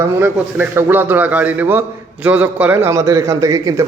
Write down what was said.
মনে করছেন একটা উড়াধুরা গাড়ি নেব, যোগাযোগ করেন, আমাদের এখান থেকে কিনতে।